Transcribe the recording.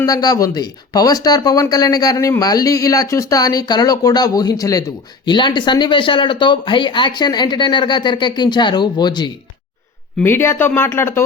ఆనందంగా ఉంది. Power star Pawan Kalyan గారిని మళ్ళీ ఇలా చూస్తా అని కలలో కూడా ఊహించలేదు. ఇలాంటి సన్నివేశాలతో high action entertainer గా తెరకెక్కించారు ఓజీ. మీడియాతో మాట్లాడుతూ.